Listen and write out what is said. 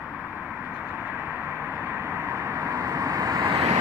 (no speech)